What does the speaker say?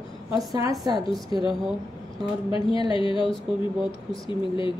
और साथ साथ उसके रहो और बढ़िया लगेगा, उसको भी बहुत खुशी मिलेगी।